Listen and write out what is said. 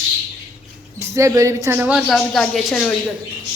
Bizde böyle bir tane vardı abi, daha geçen öldü.